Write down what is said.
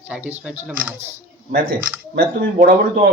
Satisfied ছিল maths. ম্যাথে? Math তুমি বরাবরই তো।